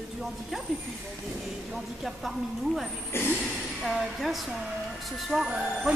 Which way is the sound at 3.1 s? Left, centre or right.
Left.